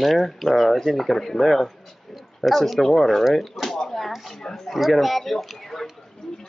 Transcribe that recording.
There? No, I didn't get it from there. That's just the water, right? Yeah. You get them. Daddy.